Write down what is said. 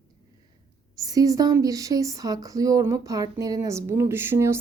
Sizden bir şey saklıyor mu partneriniz? Bunu düşünüyorsanız.